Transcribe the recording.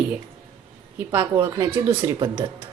ही पाक ओळखण्याची दुसरी पद्धत.